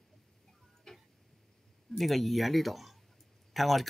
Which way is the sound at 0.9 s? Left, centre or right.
Centre.